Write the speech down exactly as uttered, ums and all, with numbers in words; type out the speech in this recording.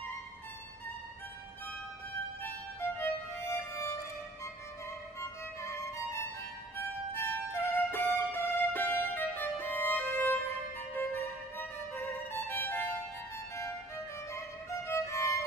(no speech)